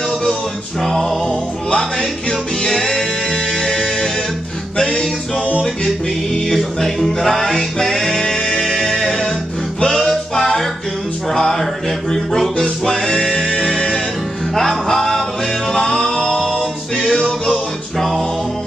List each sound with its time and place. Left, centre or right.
0.8 s music: centre
2.0 s music: left
2.7 s music: centre
6.3 s music: centre
12.8 s music: left
14.6 s music: centre